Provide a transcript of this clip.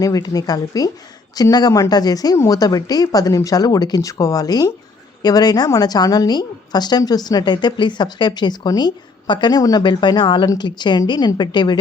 వీటిని కలిపి చిన్నగా మంట చేసి మూత పెట్టి 10 నిమిషాలు ఉడికించుకోవాలి. ఎవరైనా మన ఛానల్ని ఫస్ట్ టైం చూస్తున్నట్టయితే ప్లీజ్ సబ్స్క్రైబ్ చేసుకొని పక్కనే ఉన్న బెల్ పైన ఆల్ అని క్లిక్ చేయండి. నేను పెట్టే వీడియో.